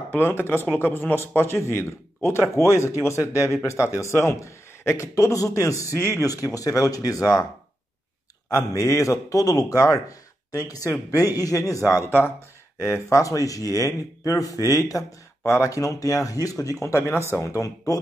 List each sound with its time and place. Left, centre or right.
0.1 s a man's voice: left
8.5 s a man's voice: left